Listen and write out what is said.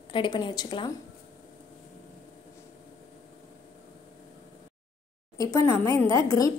Ready பண்ணி வச்சுக்கலாம். இப்போ நாம் இந்த கிரில்